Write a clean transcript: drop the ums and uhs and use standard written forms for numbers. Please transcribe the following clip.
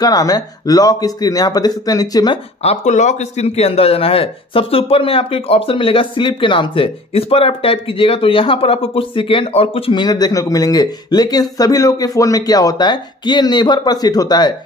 नाम है lock screen. यहाँ पर देख सकते हैं नीचे में आपको लॉक स्क्रीन के अंदर जाना है। सबसे ऊपर में आपको एक ऑप्शन मिलेगा स्लीप के नाम से, इस पर आप टाइप कीजिएगा तो यहाँ पर आपको कुछ सेकेंड और कुछ मिनट देखने को मिलेंगे। लेकिन सभी लोग के फोन में क्या होता है कि ये नेवर पर सेट होता है।